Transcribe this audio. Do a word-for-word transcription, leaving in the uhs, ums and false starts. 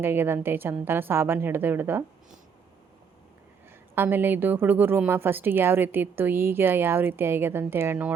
ಆಗ್ಯದಂತೆ ಚಂತನ ಸಾಬಾನು ಹಿಡ್ದು ಹಿಡ್ದು. ಆಮೇಲೆ ಇದು ಹುಡುಗರ ರೂಮ ಫಸ್ಟಿಗೆ ಯಾವ ರೀತಿ ಇತ್ತು, ಈಗ ಯಾವ ರೀತಿ ಆಗ್ಯದ ಅಂತ ಹೇಳಿ ನೋಡಿ.